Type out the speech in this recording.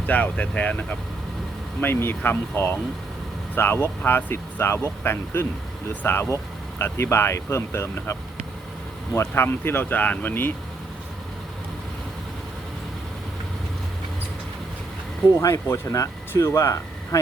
เจ้าแท้ๆนะครับ ไม่มีคำของ สาวกภาสิทธิสาวกแต่งขึ้น หรือสาวกอธิบายเพิ่มเติมนะครับ หมวดธรรมที่เราจะอ่านวันนี้ ผู้ให้โภชนะชื่อว่าให้